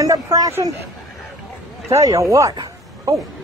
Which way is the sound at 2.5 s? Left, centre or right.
Right.